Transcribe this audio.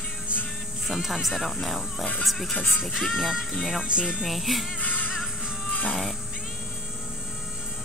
Sometimes I don't know, but it's because they keep me up and they don't feed me. But.